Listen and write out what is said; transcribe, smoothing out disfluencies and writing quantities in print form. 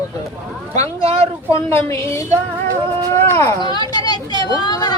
బంగారు కొండ మీద.